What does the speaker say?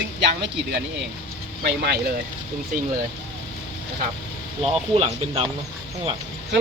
ยังไม่กี่เดือนนี้เอง ใหม่ ๆ เลยซิงๆเลยนะครับ ล้อคู่หลังเป็นดำนะข้างหลัง